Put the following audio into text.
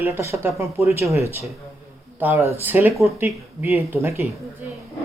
মহিলাটার সাথে আপনার পরিচয় হয়েছে, তার ছেলে কর্তৃক বিয়ে তো নাকি? জি।